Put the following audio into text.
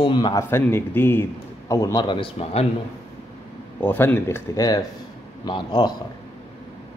مع فن جديد أول مرة نسمع عنه، هو فن الاختلاف مع الآخر.